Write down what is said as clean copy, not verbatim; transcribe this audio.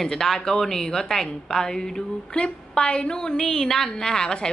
จะได้ก็วันนี้ก็แต่งไปดูคลิปไปนู่นนี่นั่นนะคะก็ใช้